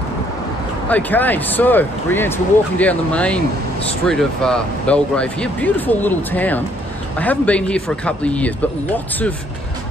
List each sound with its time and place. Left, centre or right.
0.8 s speech: centre